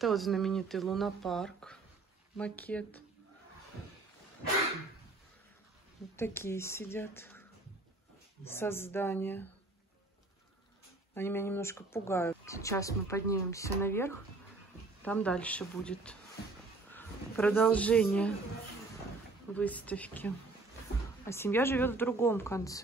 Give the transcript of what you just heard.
Это вот знаменитый лунопарк, макет. Вот такие сидят создания. Они меня немножко пугают. Сейчас мы поднимемся наверх. Там дальше будет продолжение выставки. А семья живет в другом конце.